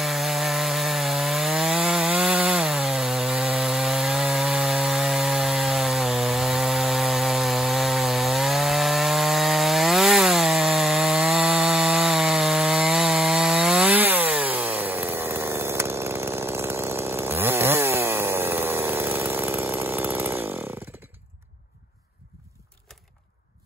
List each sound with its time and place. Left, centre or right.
0.0 s wood: centre
13.9 s chainsaw: right